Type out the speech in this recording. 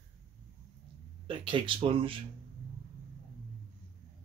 A cake sponge.